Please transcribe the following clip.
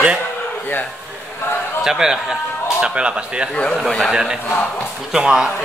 Ya. Capek lah ya. Capek lah pasti ya. Iya, lumayan. Kasihan nih. Cuma.